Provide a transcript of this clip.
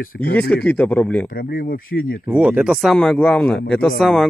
Есть какие-то проблемы? Проблем вообще нет. Вот, это самое главное. Это самое.